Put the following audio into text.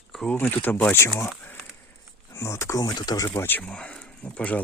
Кого ми тут бачимо? Ну от кого ми тут вже бачимо? Ну, пожалуй.